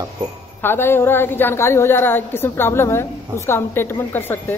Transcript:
आपको? फायदा ये हो रहा है कि जानकारी हो जा रहा है कि किसमें प्रॉब्लम है, उसका हम ट्रीटमेंट कर सकते हैं।